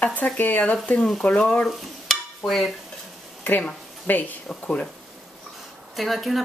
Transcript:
Hasta que adopten un color, pues, crema, beige, oscuro. Tengo aquí una